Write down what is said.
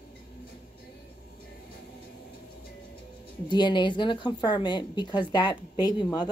DNA is going to confirm it because that baby mother.